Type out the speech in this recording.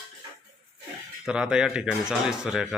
तर आता या ठिकाणी चालू आहे सूर्यकांत.